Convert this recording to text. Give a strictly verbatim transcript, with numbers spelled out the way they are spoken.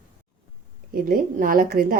ಇಲ್ಲಿ ನಾಲ್ಕರಿಂದ.